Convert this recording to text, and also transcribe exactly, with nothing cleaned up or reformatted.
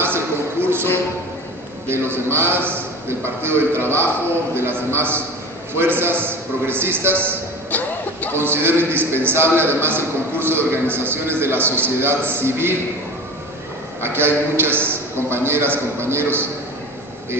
El concurso de los demás, del Partido del Trabajo, de las demás fuerzas progresistas. Considero indispensable además el concurso de organizaciones de la sociedad civil. Aquí hay muchas compañeras, compañeros.